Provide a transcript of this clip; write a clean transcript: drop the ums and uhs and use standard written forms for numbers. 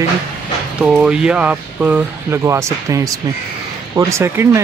तो ये आप लगवा सकते हैं इसमें। और सेकंड।